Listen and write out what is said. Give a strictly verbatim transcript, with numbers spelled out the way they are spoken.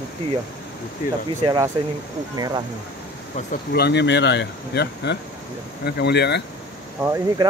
Putih ya. Putih. Tapi saya rasa ini uh, merah nih. Pasal tulangnya merah ya. Ya, hah? Hah, kamu lihat eh? Uh, ini kenapa?